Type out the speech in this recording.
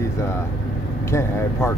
Park.